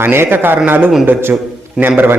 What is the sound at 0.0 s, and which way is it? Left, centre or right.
A man's voice, right.